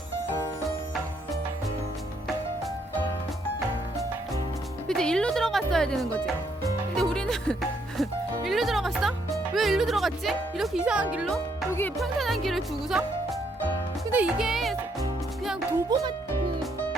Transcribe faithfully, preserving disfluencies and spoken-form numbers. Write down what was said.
그치, 일로 들어갔어야 되는 거지. 근데 우리는 일로 들어갔어? 왜 일로 들어갔지? 이렇게 이상한 길로? 여기 평탄한 길을 두고서? 근데 이게 그냥 도보가 그.